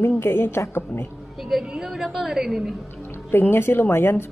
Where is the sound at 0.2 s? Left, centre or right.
Left.